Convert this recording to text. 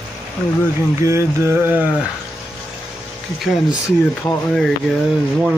They're looking good. You can kind of see the pollen. There you go. There's one